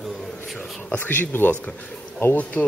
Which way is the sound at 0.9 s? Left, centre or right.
Left.